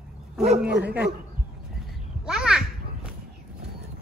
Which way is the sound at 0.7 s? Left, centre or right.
Right.